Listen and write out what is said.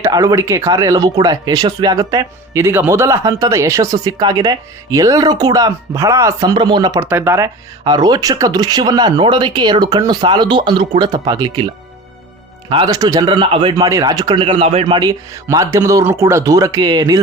ಅಳವಡಿಕೆ ಕಾರ್ಯ ಎಲ್ಲವೂ ಕೂಡ ಯಶಸ್ವಿ ಆಗುತ್ತೆ. ಇದೀಗ ಮೊದಲ ಹಂತದ ಯಶಸ್ಸು ಸಿಕ್ಕಾಗಿದೆ. ಎಲ್ಲರೂ ಕೂಡ ಬಹಳ ಸಂಭ್ರಮವನ್ನು ಪಡ್ತಾ ಇದ್ದಾರೆ. ಆ ರೋಚಕ ದೃಶ್ಯವನ್ನ ನೋಡೋದಕ್ಕೆ ಎರಡು ಕಣ್ಣು ಸಾಲದು ಅಂದ್ರೂ ಕೂಡ ತಪ್ಪಾಗ್ಲಿಕ್ಕಿಲ್ಲ. ಆದಷ್ಟು ಜನರನ್ನ ಅವಾಯ್ಡ್ ಮಾಡಿ, ರಾಜಕಾರಣಿಗಳನ್ನ ಅವಾಯ್ಡ್ ಮಾಡಿ, ಮಾಧ್ಯಮದವ್ರನ್ನು ಕೂಡ ದೂರಕ್ಕೆ.